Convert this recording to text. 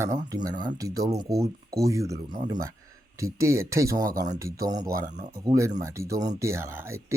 နော်ဒီမှာနော်ဒီသုံးလုံး9 9ယူတယ်လို့နော်ဒီမှာဒီ1ရဲ့ထိပ်ဆုံးကကောင်တော့ဒီသုံးလုံးသွားတာနော်အခုလည်းဒီမှာဒီသုံးလုံး1ဟာလားအဲ့